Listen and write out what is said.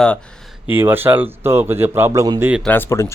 ఈ వర్షాలతో కొద్దిగా ప్రాబ్లం ఉంది ట్రాన్స్పోర్ట్.